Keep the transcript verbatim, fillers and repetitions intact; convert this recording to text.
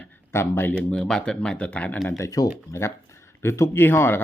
ตามใบเรียงมือมาตรมาตรฐานอนันตโชคนะครับ หรือทุกยี่ห้อแหละครับ